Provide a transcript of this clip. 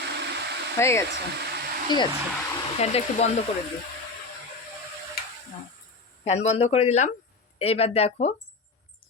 হয়ে গেছে, ঠিক আছে। ফ্যানটা একটু বন্ধ করে দিই। ফ্যান বন্ধ করে দিলাম। এবার দেখো।